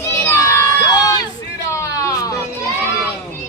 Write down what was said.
Jai Sriram.